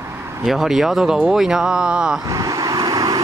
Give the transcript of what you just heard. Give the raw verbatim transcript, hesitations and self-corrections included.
やはり宿が多いな。